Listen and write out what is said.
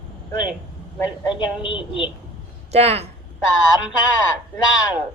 เอ้ย มันยังมีอีก จ้า 35 ล่าง